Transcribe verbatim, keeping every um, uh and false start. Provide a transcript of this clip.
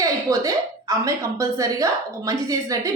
అయిపోతే అమ్మాయి కంపల్సరీగా ఒక మంచి చేసినట్టే.